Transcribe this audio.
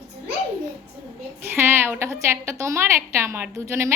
হ্যাঁ, ওটা হচ্ছে একটা তোমার একটা আমার, দুজনে।